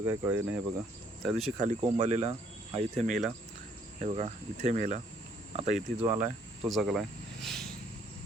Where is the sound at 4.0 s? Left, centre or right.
Right.